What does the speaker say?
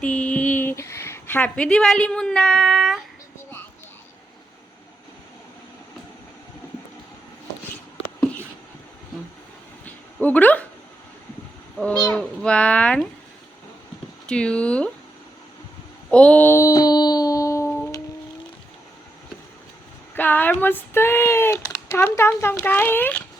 Happy Diwali Munna. उघडू. 1 2. ओ, काय मस्त आहे. थांब थांब थांब, काय आहे?